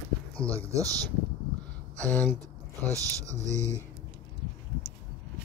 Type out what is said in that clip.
Like this, and press the